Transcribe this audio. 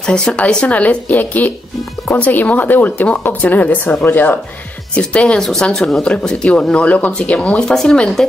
Adicionales y aquí conseguimos de último opciones del desarrollador. Si ustedes en su Samsung o en otro dispositivo no lo consiguen muy fácilmente,